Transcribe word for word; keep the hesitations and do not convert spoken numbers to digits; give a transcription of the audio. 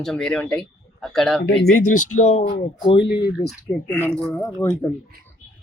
కొంచెం వేరే ఉంటాయి అక్కడ. అంటే మీ దృష్టిలో కోహ్లీ బెస్ట్ కెప్టెన్ అనుకున్నారా, రోహిత్ అని?